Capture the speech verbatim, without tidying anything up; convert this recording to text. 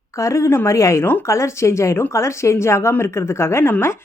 கருகுன மாதிரி ஆயிரும், colour change ஆயிரும். கலர் சேஞ்ச் ஆகாமல் இருக்கிறதுக்காக நம்ம